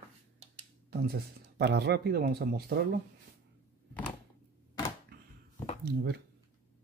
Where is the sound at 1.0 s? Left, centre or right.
Right.